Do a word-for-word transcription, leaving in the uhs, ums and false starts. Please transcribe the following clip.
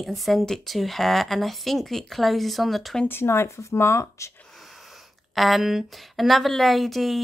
And send it to her, and I think it closes on the twenty-ninth of March. Um, another lady.